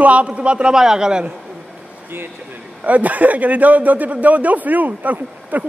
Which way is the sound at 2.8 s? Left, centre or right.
Right.